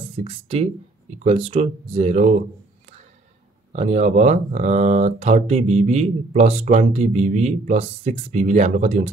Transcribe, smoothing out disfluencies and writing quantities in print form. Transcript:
60 equals to 0। अनि अब 30 VB plus 20 VB plus 6 भिबीले हाम्रो कति हुन्छ?